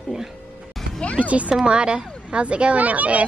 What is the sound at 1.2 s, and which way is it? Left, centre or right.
Speech, right.